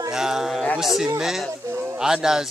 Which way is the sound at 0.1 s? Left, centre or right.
Centre.